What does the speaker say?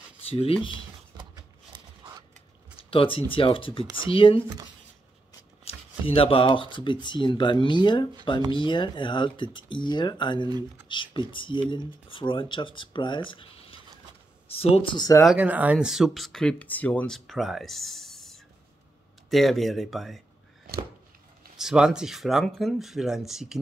Zürich. Dort sind sie auch zu beziehen, sind aber auch zu beziehen bei mir. Bei mir erhaltet ihr einen speziellen Freundschaftspreis, sozusagen ein Subskriptionspreis. Der wäre bei 20 Franken für ein